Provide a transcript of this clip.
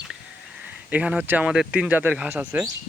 এখানে হচ্ছে আমাদের তিন জাতের ঘাস আছে।